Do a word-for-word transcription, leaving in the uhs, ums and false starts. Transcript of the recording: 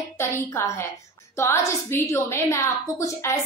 तरीका है। तो आज इस वीडियो में मैं आपको कुछ ऐसे